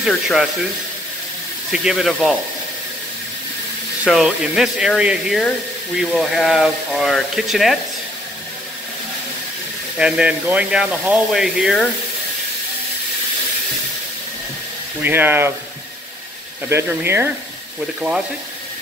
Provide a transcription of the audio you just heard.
Trusses to give it a vault. So in this area here, we will have our kitchenette. And then going down the hallway here, we have a bedroom here with a closet.